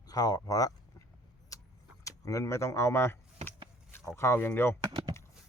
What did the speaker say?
ข้าวพอละ เงินไม่ต้องเอามา เอาข้าวอย่างเดียว